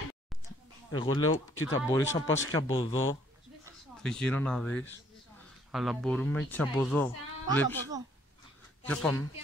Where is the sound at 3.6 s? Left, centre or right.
Centre.